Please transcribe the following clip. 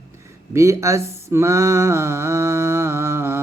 B Asma.